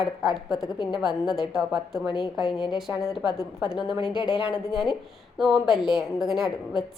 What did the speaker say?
അടുപ്പത്തേക്ക് പിന്നെ വന്നത് കേട്ടോ. 10 മണി കഴിഞ്ഞതിന് ശേഷമാണ്, ഒരു 11 മണീന്റെ ഇടയിലാണിത് ഞാൻ നോമ്പല്ലേ എന്തിങ്ങനെ.